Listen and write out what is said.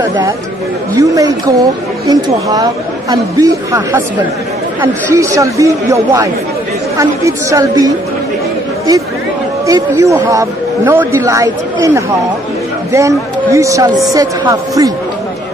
That you may go into her and be her husband, and she shall be your wife. And it shall be, if you have no delight in her, then you shall set her free.